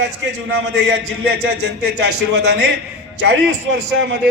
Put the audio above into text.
राजकीय जीवनामध्ये या जिल्ह्याच्या जनतेच्या आशीर्वादाने 40 वर्षामध्ये.